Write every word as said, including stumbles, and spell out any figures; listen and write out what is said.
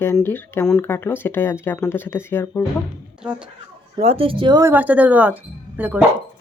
ক্যান্ডির কেমন কাটলো সেটাই আজকে আপনাদের সাথে শেয়ার করব। রথ রথ এসছে, ওই বাচ্চাদের রথ। দেখো।